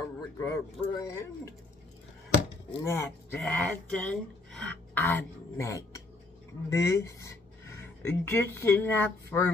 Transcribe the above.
Brand. And after that's done, I make this just enough for